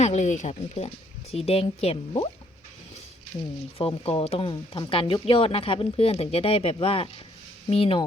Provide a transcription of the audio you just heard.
ากเลยค่ะเพื่อนๆสีแดงแจ่มโบ๊ะ ฟอร์มกอต้องทำการยกยอดนะคะเพื่อนๆถึงจะได้แบบว่า มีหน่อ